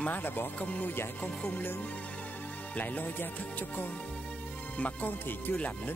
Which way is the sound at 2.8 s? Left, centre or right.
Left.